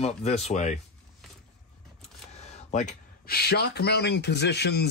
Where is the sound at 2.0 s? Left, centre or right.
Left.